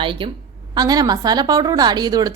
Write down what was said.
സഹായിക്കും. അങ്ങനെ മസാല പൗഡറോട് ആഡ് ചെയ്ത് കൊടുത്തു.